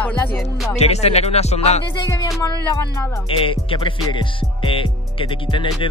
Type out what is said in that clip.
La segunda. ¿Quieres tener una sonda? Antes de que a mi hermano le hagan nada. ¿Qué prefieres? ¿Que te quiten el dedo?